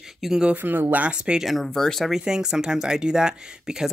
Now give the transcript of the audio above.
You can go from the last page and reverse everything. Sometimes I do that because